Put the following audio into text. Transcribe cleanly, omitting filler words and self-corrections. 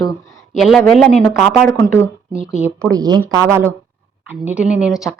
ఎల్లవెల్ల నిన్ను కాపాడుకుంటూ నీకు ఎప్పుడు ఏం కావాలో అన్నిటినీ నేను.